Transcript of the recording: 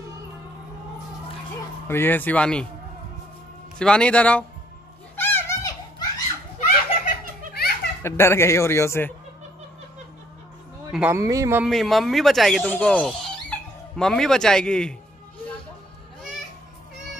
और ये है शिवानी। शिवानी इधर आओ। डर गई ओरियो से। Mummy mummy mummy बचाएगी तुमको, मम्मी बचाएगी।